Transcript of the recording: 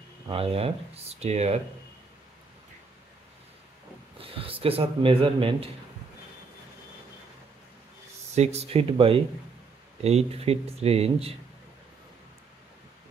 IR stair, उसके साथ measurement 6 feet by 8 feet 3 inch।